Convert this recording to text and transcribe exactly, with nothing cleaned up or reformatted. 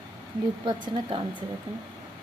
দুধ পাচ্ছে না, কাঁদছে দেখুন।